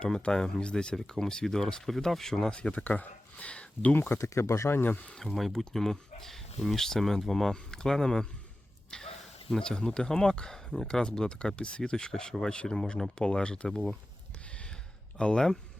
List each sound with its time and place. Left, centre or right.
0.0 s speech: centre
0.9 s speech: centre
2.5 s speech: left
2.8 s speech: left
3.9 s speech: left
4.2 s speech: left
4.7 s speech: left
5.1 s speech: centre
14.5 s a sound: left
15.2 s speech: centre